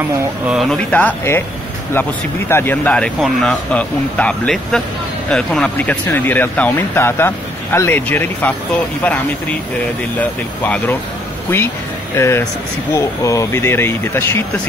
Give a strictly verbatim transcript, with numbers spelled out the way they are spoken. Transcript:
Eh, novità è la possibilità di andare con eh, un tablet, eh, con un'applicazione di realtà aumentata, a leggere di fatto i parametri eh, del, del quadro. Qui eh, si può eh, vedere i datasheet, si